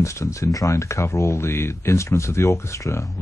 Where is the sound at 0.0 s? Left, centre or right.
Left.